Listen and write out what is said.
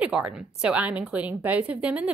Kindergarten. So I'm including both of them in the